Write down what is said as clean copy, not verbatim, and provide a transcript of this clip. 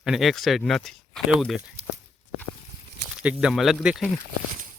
અને એક સાઈડ નથી. કેવું દેખાય? એકદમ અલગ દેખાય ને?